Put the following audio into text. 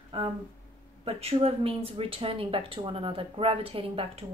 But true love means returning back to one another, gravitating back to